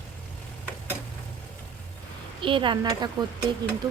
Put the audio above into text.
এই রান্নাটা করতে কিন্তু